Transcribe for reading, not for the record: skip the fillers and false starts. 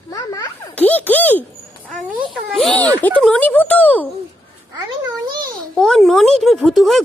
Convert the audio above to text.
মামা। কি কি? আমি তোমার এ তো ননি ভুতু। আমি ননি। ও ননি, তুমি ভুতু হয়ে।